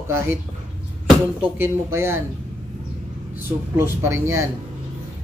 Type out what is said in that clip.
Kahit suntukin mo pa yan, so close pa rin yan.